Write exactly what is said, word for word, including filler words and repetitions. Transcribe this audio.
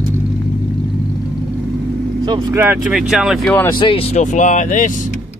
Subscribe to my channel if you want to see stuff like this.